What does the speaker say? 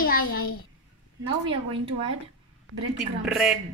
Now we are going to add bread crumbs.